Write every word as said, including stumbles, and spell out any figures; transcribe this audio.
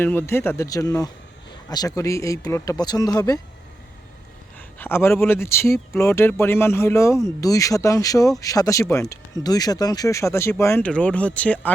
এর মধ্যে, তাদের জন্য আশা করি এই প্লটটা পছন্দ হবে। আবারও বলে দিচ্ছি, প্লটের পরিমাণ হইল দুই শতাংশ সাতাশি পয়েন্ট, দুই শতাংশ সাতাশি পয়েন্ট। রোড হচ্ছে।